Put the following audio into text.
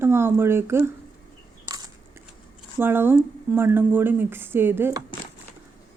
ആകുമ്പോഴേക്ക് വളവും മണ്ണും കൂടി മിക്സ് ചെയ്ത്.